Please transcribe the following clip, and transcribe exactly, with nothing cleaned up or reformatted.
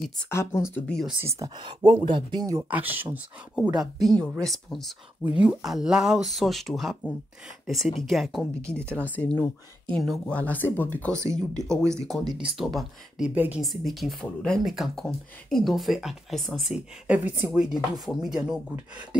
it happens to be your sister, what would have been your actions? What would have been your response? Will you allow such to happen? They say the guy come begin to tell and say no, he no go allow. Say, but because say you they always they come, they disturb her, they beg him say make him follow. Then make him come. He don't fair advice and say everything wey they do for media no good.